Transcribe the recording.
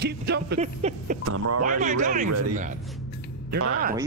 Keep jumping. I'm already Why am I dying from that? You're not.